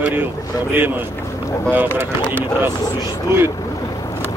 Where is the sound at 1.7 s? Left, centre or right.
Right.